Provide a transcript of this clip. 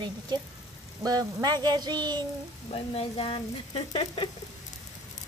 Gì chứ? Bơ margarine. Parmesan.